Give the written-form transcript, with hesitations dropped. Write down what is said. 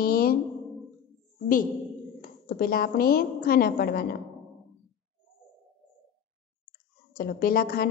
2. તો પહેલાં આપણે ખાના પાડવાના. ચલો, પહેલાં ખાના.